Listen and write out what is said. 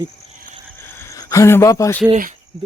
અને બાપા છે.